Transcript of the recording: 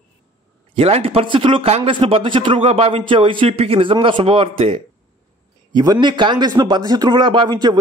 ఇలాంటి పరిస్థితులు కాంగ్రెస్ను బద్ధశత్రువుగా భావించే వైసీపీకి నిజంగా శుభవార్తే. ఇవన్నీ కాంగ్రెస్ను బద్ధశత్రువులా భావించే.